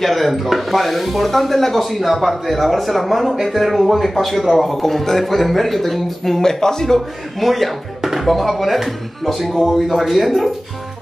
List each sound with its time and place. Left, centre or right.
0.0 s a man's voice: centre
7.3 s speech: centre